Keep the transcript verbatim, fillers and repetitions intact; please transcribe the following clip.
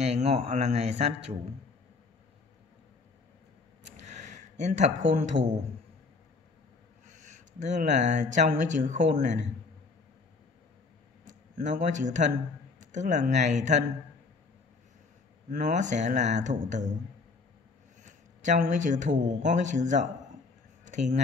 Ngày Ngọ là ngày sát chủ. Đến thập khôn thù, tức là trong cái chữ khôn này, này nó có chữ thân, tức là ngày thân nó sẽ là thụ tử. Trong cái chữ thù có cái chữ dậu thì ngày.